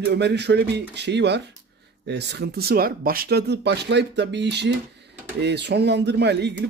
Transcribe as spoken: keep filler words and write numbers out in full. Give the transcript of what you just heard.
Ömer'in şöyle bir şeyi var. E, sıkıntısı var. Başladı, başlayıp da bir işi e, sonlandırmayla ilgili.